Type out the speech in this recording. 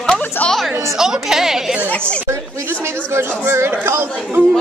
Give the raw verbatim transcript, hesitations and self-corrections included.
Oh, it's ours. Okay. We just made this gorgeous word called.